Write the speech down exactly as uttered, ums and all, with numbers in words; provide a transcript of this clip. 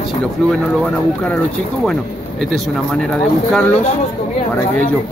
Si los clubes no lo van a buscar a los chicos, bueno, esta es una manera de buscarlos para que ellos